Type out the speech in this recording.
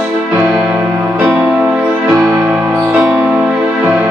(no speech)